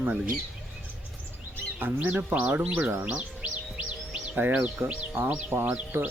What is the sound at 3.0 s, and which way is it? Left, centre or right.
Music, right.